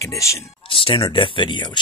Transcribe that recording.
Edition. Standard def video.